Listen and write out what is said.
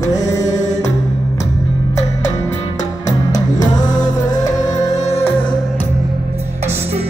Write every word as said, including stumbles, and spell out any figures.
Lover.